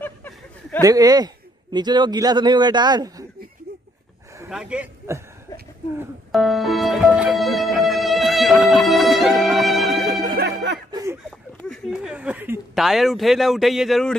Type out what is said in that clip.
देख ए नीचे देखो, गीला तो नहीं हो गया टायर? उठा के। टायर उठे ना उठे ये जरूर।